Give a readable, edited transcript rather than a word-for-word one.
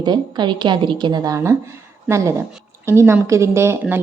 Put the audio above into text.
ഇത് കഴിക്കാതിരിക്കുന്നതാണ് നല്ലത്. ഇനി നമുക്കിതിന്റെ നല്ല